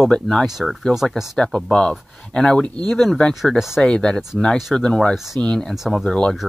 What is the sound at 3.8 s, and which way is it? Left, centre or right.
Speech, centre.